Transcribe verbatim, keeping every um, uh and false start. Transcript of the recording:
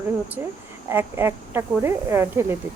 হচ্ছে এক একটা করে ঢেলে দেব।